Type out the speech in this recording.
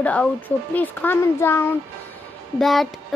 Outro. Please comment down that.